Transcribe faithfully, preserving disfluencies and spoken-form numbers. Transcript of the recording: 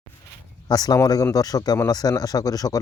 আসসালামু আলাইকুম দর্শক, কেমন আছেন? আশা করি সকলে।